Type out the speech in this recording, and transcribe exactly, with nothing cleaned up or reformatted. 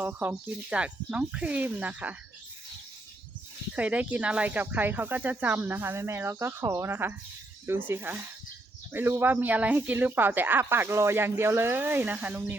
ของกินจากน้องครีมนะคะ เคยได้กินอะไรกับใครเขาก็จะจำนะคะแม่ๆแล้วก็ขอนะคะ ดูสิคะ ไม่รู้ว่ามีอะไรให้กินหรือเปล่าแต่อ้าปากรออย่างเดียวเลยนะคะนุ่มนิ่ม